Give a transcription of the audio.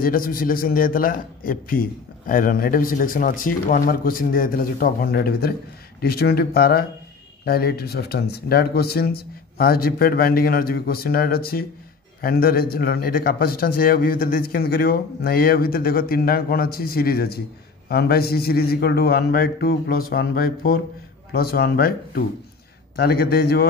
ଏଇଟା ସବୁ ସିଲେକ୍ସନ୍ ଦିଆଯାଇଥିଲା। ଏଫି ଆଇରନ୍, ଏଇଟା ବି ସିଲେକ୍ସନ୍ ଅଛି। 1 ମାର୍କ କୋଶ୍ଚିନ୍ ଦିଆଯାଇଥିଲା ଯେଉଁ ଟପ୍ 100 ଭିତରେ। Distributive para dielectric substance, direct questions. Mass defect, binding energy ବି କୋଶ୍ଚିନ୍ ଡାଇରେକ୍ଟ ଅଛି। ଫାଇଣ୍ଡ ଦ ରେଜଲ୍ଟ, ଏଇଟା କାପାସିଟାନ୍ସ ଏ ଆଉ ବି ଭିତରେ ଦେଇଛି, କେମିତି କରିବ ନା ଏ ଆଉ ଭିତରେ ଦେଖ, ତିନିଟା କ'ଣ ଅଛି? ସିରିଜ୍ ଅଛି। 1 by C series equal to 1 by 2 plus 1 by 4 plus 1 by 2। ତାହେଲେ କେତେ ହେଇଯିବ?